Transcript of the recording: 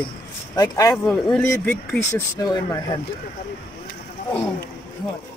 Like, I have a really big piece of snow in my hand. Oh, God.